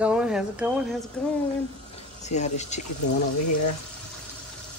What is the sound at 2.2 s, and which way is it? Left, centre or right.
Speech, centre.